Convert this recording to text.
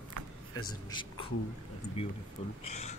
Isn't it cool and beautiful?